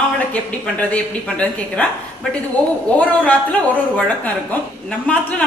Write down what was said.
மாவிளக்கு எப்படி பண்றது எப்படி பண்றதுன்னு கேட்குறா. பட் இது ஒரு ஒரு ஆத்துல ஒரு ஒரு வழக்கம் இருக்கும். நம்ம ஆத்துல.